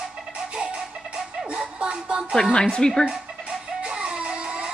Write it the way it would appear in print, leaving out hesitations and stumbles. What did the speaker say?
It's like Minesweeper.